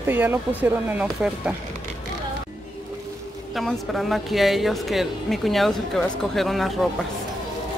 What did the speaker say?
Ya lo pusieron en oferta. Estamos esperando aquí a ellos, que mi cuñado es el que va a escoger unas ropas.